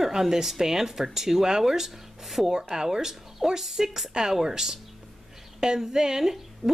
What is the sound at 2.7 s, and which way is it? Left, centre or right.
Speech, centre.